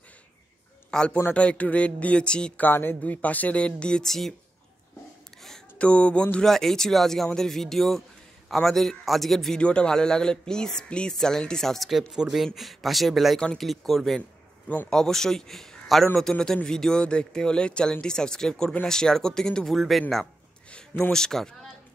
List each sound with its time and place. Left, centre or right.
0.9 s speech: centre
2.6 s speech: left; by 4.3 s centre
5.8 s speech: centre
6.4 s a man's voice: centre
9.6 s speech: centre
12.1 s a man's voice: centre